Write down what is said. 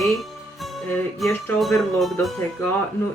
Jeszcze overlock do tego. No.